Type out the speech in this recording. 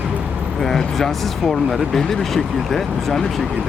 Düzensiz formları belli bir şekilde, düzenli bir şekilde.